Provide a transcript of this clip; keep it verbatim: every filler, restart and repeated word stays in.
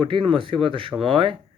কঠিন মুসিবতের সময়।